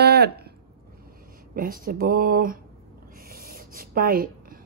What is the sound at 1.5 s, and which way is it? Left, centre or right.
A woman's voice, right.